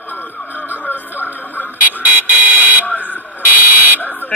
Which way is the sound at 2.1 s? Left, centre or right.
Right.